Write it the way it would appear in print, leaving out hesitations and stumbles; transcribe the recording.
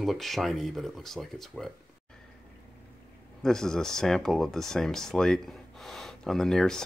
Looks shiny, but it looks like it's wet. This is a sample of the same slate. On the near